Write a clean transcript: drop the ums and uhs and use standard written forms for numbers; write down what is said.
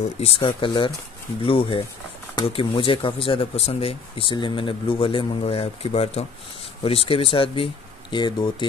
इसका colour blue है, जो कि मुझे काफ़ी ज़्यादा पसंद है, इसलिए मैंने ब्लू वाले मंगवाया आपकी बार तो। और इसके भी साथ भी ये 2-3।